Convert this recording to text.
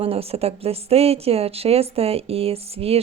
Воно все так блистить, чисте і свіже.